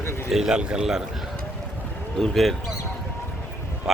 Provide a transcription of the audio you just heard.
এই লালকেল্লার দুর্গের।